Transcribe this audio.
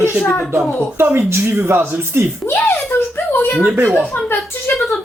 Do siebie do domku. Kto mi drzwi wyważył? Steve. Nie, to już było, ja Nie było. Doszłam tak, przecież ja dotąd.